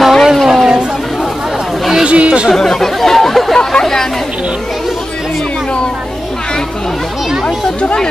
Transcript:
Malého. Ježiš.